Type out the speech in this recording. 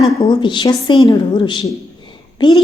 విశ్వసేనుడు ఋషి. వీరి